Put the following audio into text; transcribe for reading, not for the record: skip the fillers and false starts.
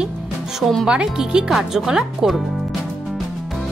সোমবারে কি কি কার্যকলাপ করব।